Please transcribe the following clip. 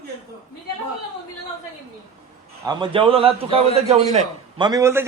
मी त्याला बोललो, मम्मीला नाव सांगेन मी. हा, मग जेवलो ना. तू काय बोलतो, जेवली नाही? मम्मी बोलतो.